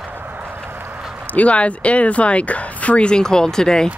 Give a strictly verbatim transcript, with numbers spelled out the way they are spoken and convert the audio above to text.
You guys, it is like freezing cold today.